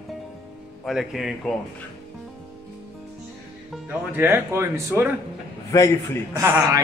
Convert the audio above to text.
Olha quem eu encontro. De onde é? Qual emissora? Vegflix. Ah,